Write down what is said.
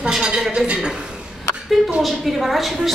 Пожарная газета. Ты тоже переворачиваешь.